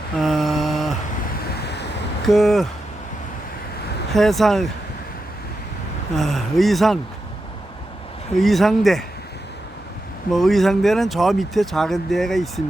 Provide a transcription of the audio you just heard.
그 해상 의상대, 뭐 의상대는 저 밑에 작은 데가 있습니다.